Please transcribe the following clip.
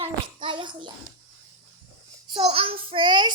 Lang yan. Kaya ko yan. So, ang first